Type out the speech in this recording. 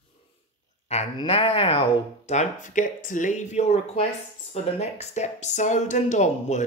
And now, don't forget to leave your requests for the next episode and onward.